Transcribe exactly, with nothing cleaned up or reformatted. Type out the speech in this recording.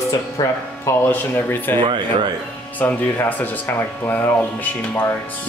To prep, polish, and everything. you know? Right, right. Some dude has to just kind of like blend out all the machine marks.